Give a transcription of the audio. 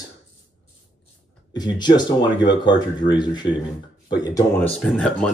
If you just don't want to give up cartridge razor shaving, but you don't want to spend that money.